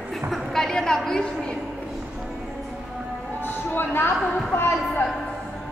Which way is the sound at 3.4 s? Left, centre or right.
Left.